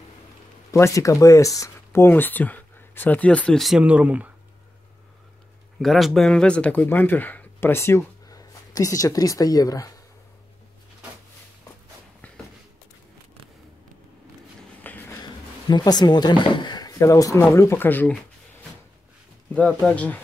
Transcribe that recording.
Пластик АБС полностью соответствует всем нормам. Гараж BMW за такой бампер просил 1300 евро. Ну, посмотрим. Когда установлю, покажу. Да, также.